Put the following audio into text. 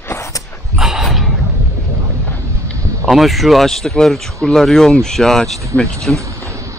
Ama şu açtıkları çukurlar iyi olmuş ya ağaç dikmek için.